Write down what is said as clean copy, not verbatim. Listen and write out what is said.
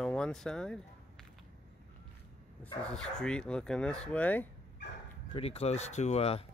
On one side. This is a street looking this way. Pretty close to